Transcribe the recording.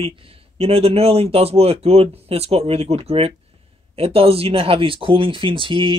You know, the knurling does work good. It's got really good grip. It does, you know, have these cooling fins here.